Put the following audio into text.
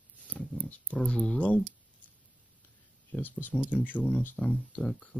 Так, у нас прожужжал. Сейчас посмотрим, что у нас там. Так.